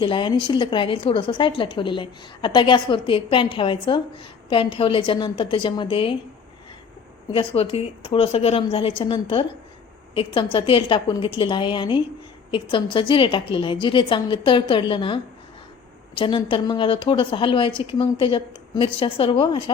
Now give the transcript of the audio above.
आहे आणि शिल्लक राहिलेलं थोडंसं साईडला ठेवलेलं आहे. आता गॅसवरती एक पॅन ठेवायचं. पॅन ठेवल्याच्या नंतर त्याच्यामध्ये गॅसवरती थोडंसं गरम झाल्याच्या नंतर एक चमचा तेल टाकून घेतलेलं आहे आणि एक चमचा जिरे टाकलेलं आहे. जिरे चांगले तळतळलं ना त्याच्यानंतर मग आता थोडंसं हलवायचे की मग त्याच्यात मिरच्या सर्व अशा.